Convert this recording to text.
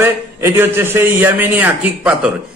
এটি হচ্ছে সেই ইয়েমেনি আকিক পাথর।